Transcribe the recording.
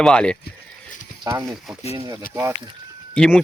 Валі. Чемний, спокійний, адекватний. Йому.